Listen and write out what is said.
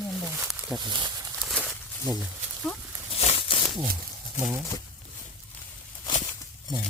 แม่นบ่ จัก แม่นบ่ ฮะ เนี่ย มันเนี่ย แม่น